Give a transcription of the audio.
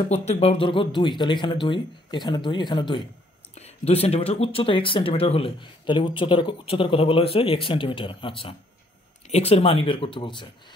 প্রত্যেক বাহুর দৈর্ঘ্য 2, তাহলে এখানে 2, এখানে 2, এখানে 2, 2 সেন্টিমিটার। উচ্চতা x centimetre হলে, তাহলে উচ্চতার কথা বলা হয়েছে x centimetre. আচ্ছা, এক্সের মানই বের করতে বলছে।